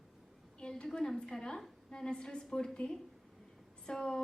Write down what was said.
ಎಲ್ರಿಗೂ ನಮಸ್ಕಾರ. ನನ್ನ ಹೆಸರು ಸ್ಫೂರ್ತಿ. ಸೊ